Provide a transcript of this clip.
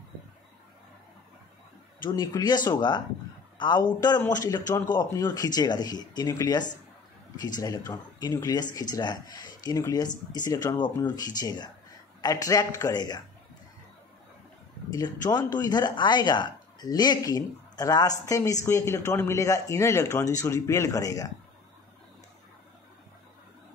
जो न्यूक्लियस होगा outer most electron को अपनी ओर खींचेगा। देखिए ये न्यूक्लियस खींच रहा है इलेक्ट्रॉन को, ये न्यूक्लियस खींच रहा है, ये न्यूक्लियस इस इलेक्ट्रॉन को अपनी ओर खींचेगा, अट्रैक्ट करेगा। इलेक्ट्रॉन तो इधर आएगा लेकिन रास्ते में इसको एक इलेक्ट्रॉन मिलेगा, इनर इलेक्ट्रॉन, जो इसको रिपेल करेगा।